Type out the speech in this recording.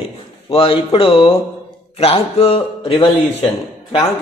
ఇప్పుడు crank revolution. Crank.